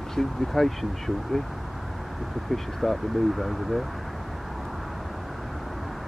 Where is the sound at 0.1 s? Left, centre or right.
Centre.